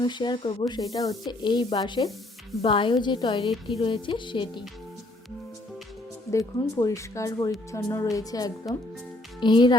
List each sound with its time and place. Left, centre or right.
0.0 s a woman's voice: centre
0.7 s sanding: centre
2.6 s a woman's voice: left
6.3 s sanding: centre
9.4 s a woman's voice: centre